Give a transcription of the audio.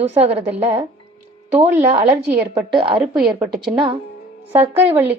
Use ஆகிறதில்ல. தோலில் allergy ஏற்பட்டு அரிப்பு ஏற்பட்டுச்சுன்னா சர்க்கரை வள்ளி.